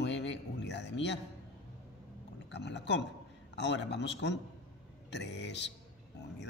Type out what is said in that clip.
Unidad de millar. Colocamos la coma. Ahora vamos con 3 unidades.